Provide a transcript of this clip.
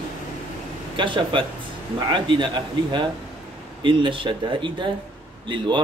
كشفت معادن أهلها، إن الشدائد.